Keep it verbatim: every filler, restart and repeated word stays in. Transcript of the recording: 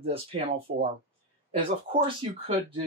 this panel for is, of course, you could do.